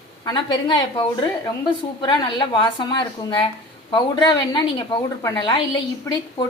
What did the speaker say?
ஆனால் பெருங்காய பவுட்ரு ரொம்ப சூப்பராக நல்லா வாசமாக இருக்குங்க. பவுடராக வேணால் நீங்கள் பவுட்ரு பண்ணலாம், இல்லை இப்படி.